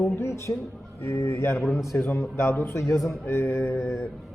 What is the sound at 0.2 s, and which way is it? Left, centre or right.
A man's voice, left.